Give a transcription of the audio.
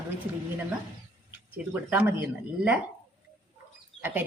വെച്ച് ഇതിങ്ങനൊന്ന് ചെയ്ത് കൊടുത്താൽ മതി. നല്ല.